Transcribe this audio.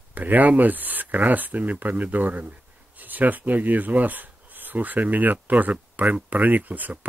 Прямо с красными помидорами. Сейчас многие из вас, слушая меня, тоже проникнутся.